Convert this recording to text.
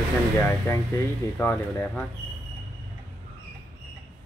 Xanh dài trang trí thì coi đều đẹp hết.